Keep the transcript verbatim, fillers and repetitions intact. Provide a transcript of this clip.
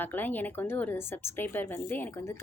பார்க்கலாம். எனக்கு வந்து ஒரு சப்ஸ்கிரைபர் வந்து எனக்கு வந்து.